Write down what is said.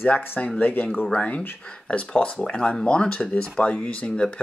Exact same leg angle range as possible. And I monitor this by using the